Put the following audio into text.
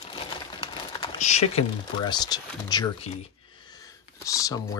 Chicken breast jerky somewhere.